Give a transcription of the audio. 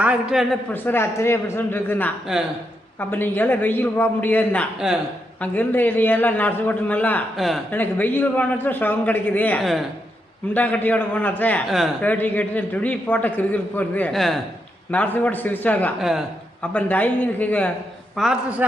Doctor என்ன pressure அத்தனை pressure இருக்குன்னா, அப்போ நீங்கள் எல்லாம் வெயில் போக முடியாதுன்னா, அங்கேருந்து இதையெல்லாம் நர்ஸு ஓட்டமெல்லாம் எனக்கு வெயில் போனது சுகம் கிடைக்குது, முண்டாங்கட்டியோட போனாத்த வேட்டி கட்டி துணி போட்ட கிருகிரு போடுது. நர்ஸு போட்டு சிரிச்சாங்க. அப்போ இந்த ஐங்களுக்கு பார்த்து.